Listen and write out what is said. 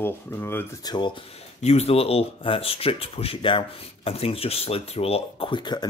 Remember the tool. Use the little strip to push it down, and things just slid through a lot quicker and